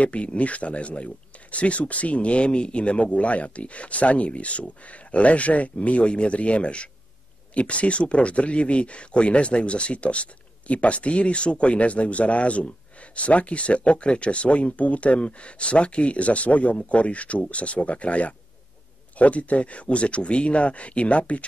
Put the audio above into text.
Slijepi ništa ne znaju. Svi su psi njemi i ne mogu lajati, sanjivi su, leže, mio im je drijemež. I psi su proždrljivi koji ne znaju za sitost, i pastiri su koji ne znaju za razum. Svaki se okreće svojim putem, svaki za svojom korišću sa svoga kraja. Hodite, uzet ću vina i napit.